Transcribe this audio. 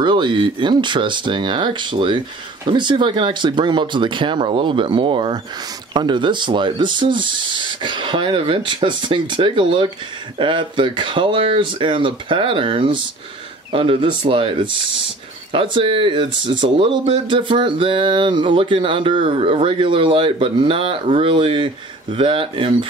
Really interesting, actually. Let me see if I can actually bring them up to the camera a little bit more under this light. This is kind of interesting. Take a look at the colors and the patterns under this light. I'd say it's a little bit different than looking under a regular light, but not really that